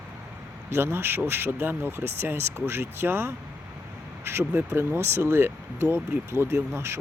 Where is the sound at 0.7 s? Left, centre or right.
Right.